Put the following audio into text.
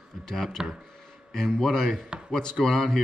adapter. And what's going on here